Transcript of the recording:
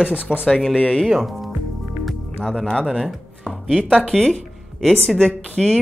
Vocês conseguem ler aí, ó. Nada, nada, né? E tá aqui, esse daqui.